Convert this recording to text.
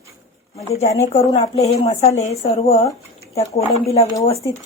म्हणजे जेणेकरून आपले हे मसाले सर्व त्या कोलंबीला व्यवस्थित.